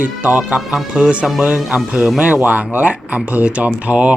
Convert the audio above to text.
ติดต่อกับอำเภอสะเมิงอำเภอแม่วางและอำเภอจอมทอง